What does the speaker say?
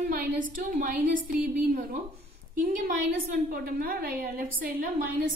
Minus 2 minus 3 பின்னு வரும். இங்கே minus 1 போட்டோம்னா லெஃப்ட் சைடில் மைனஸ்.